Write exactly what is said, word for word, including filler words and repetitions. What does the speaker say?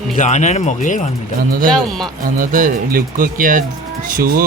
ജാനാണ് മുഖേ കാണുന്നില്ല. അന്നത്തെ ഉമ്മ. അന്നത്തെ ലുക്കൊക്കെ ആ ഷൂ.